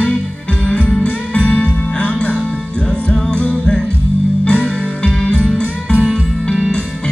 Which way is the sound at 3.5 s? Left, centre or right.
Left.